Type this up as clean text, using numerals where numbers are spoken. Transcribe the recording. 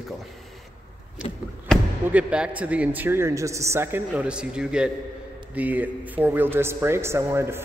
We'll get back to the interior in just a second. Notice you do get the four-wheel disc brakes. I wanted to